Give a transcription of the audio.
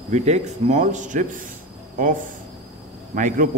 We take small strips of micropore.